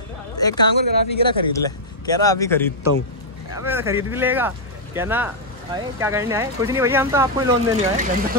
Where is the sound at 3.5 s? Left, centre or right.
Centre.